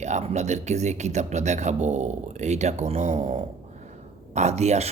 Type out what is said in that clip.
আপনাদেরকে যে কিতাবটা দেখাবো এইটা কোনো আদি।